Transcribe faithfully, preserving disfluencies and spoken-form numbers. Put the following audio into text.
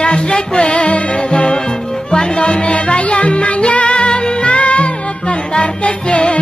Recuerdo cuando me vaya mañana, cantarte siempre.